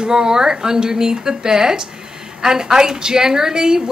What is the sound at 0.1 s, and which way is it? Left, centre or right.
A woman's voice, right.